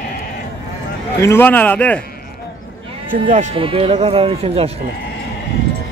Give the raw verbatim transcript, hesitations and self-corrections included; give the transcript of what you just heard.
Ünvan haradır? İkinci Aşqılı, Beyləqan rayonu ikinci Aşqılı.